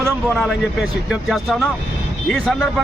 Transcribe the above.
పోనాలని చెప్పేసి విజ్ఞప్తి చేస్తాను. ఈ సందర్భంగా.